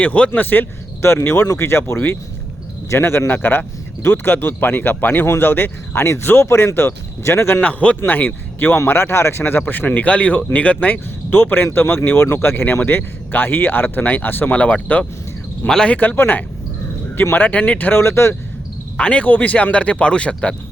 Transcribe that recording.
ते होत नसेल तर निवडणुकीच्या पूर्वी जनगणना करा. दूध का दूध, पाणी का पाणी होऊन जाऊ दे. आणि जोपर्यंत जनगणना होत नाही किंवा मराठा आरक्षणाचा प्रश्न निकाली निघत नाही, तोपर्यंत मग निवडणुका घेण्यामध्ये काही अर्थ नाही असं मला वाटतं. मला हे कल्पना आहे की मराठ्यांनी ठरवलं तर अनेक ओबीसी आमदार ते पाडू शकतात.